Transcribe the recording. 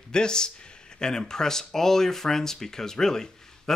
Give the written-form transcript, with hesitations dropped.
This and impress all your friends, because really,